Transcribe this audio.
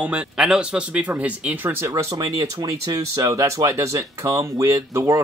I know it's supposed to be from his entrance at WrestleMania 22, so that's why it doesn't come with the World